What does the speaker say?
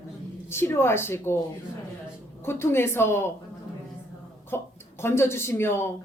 치료하시고 고통에서 건져주시며.